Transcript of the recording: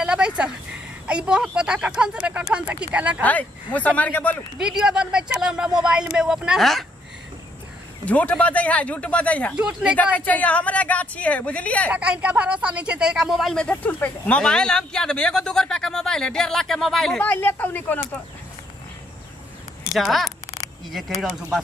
लेबै सर। ई बहुत पता कखन से कखन से की केलक। है मुंह संभाल के बोलू। वीडियो बनबै छल हमरा मोबाइल में वो अपना। झूठ बजै है, झूठ बजै है। झूठ नहीं कहै छै, हमरे गाछी है बुझलियै। काका इनका भरोसा नहीं छै त एकरा मोबाइल में देखथुन पहिले। मोबाइल हम किया देबै? एगो दूगो रुपया के मोबाइल है, 1.5 लाख के मोबाइल है। मोबाइल लेतौ नहीं कोनो तो। जा ई जे कहि रहल छौ बात।